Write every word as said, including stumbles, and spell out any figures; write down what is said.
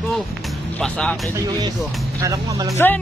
Ko. Pasa ang Sa U S. Kala ko nga malamig.